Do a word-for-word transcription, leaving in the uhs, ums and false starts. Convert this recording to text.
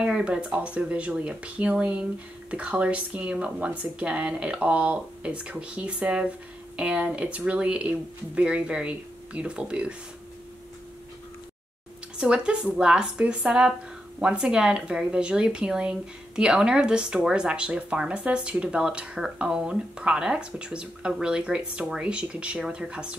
But it's also visually appealing. The color scheme, once again, it all is cohesive, and it's really a very, very beautiful booth. So with this last booth setup, once again, very visually appealing. The owner of the store is actually a pharmacist who developed her own products, which was a really great story she could share with her customers.